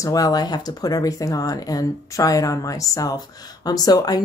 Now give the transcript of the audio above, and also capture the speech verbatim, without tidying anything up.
In a while I have to put everything on and try it on myself. Um, so I